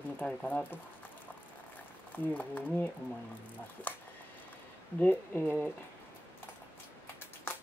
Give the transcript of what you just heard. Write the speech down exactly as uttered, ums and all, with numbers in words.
みたいかなというふうに思います。で、えー。